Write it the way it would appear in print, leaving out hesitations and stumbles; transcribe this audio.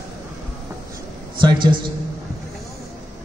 Side chest.